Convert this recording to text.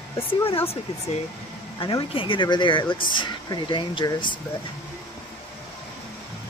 Let's see what else we can see. I know we can't get over there. It looks pretty dangerous, but.